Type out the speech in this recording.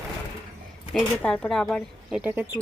এই যে তারপরে আবার এটাকে।